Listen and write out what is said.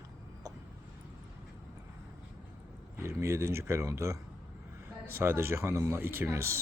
27. Peronda sadece hanımla ikimiz.